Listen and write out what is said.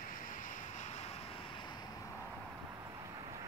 (no speech)